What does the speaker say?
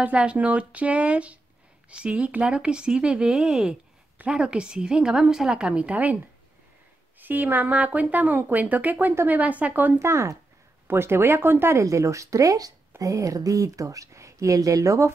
Las noches? Sí, claro que sí, bebé. Claro que sí. Venga, vamos a la camita, ven. Sí, mamá, cuéntame un cuento. ¿Qué cuento me vas a contar? Pues te voy a contar el de los tres cerditos y el del lobo.